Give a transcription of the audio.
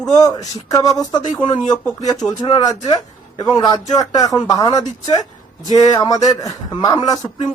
পুরো শিক্ষা ব্যবস্থাতেই কোনো নিয়োগ প্রক্রিয়া চলছে না রাজ্যে, এবং রাজ্য একটা এখন বাহানা দিচ্ছে যে আমাদের মামলা সুপ্রিম।